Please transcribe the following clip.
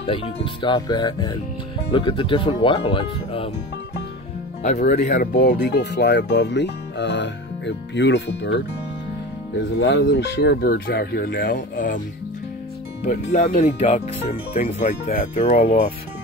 that you can stop at and look at the different wildlife. I've already had a bald eagle fly above me, a beautiful bird. There's a lot of little shorebirds out here now, but not many ducks and things like that. They're all off.